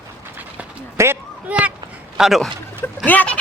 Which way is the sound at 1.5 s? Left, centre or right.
Centre.